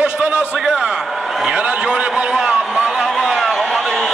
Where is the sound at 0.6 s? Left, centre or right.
Centre.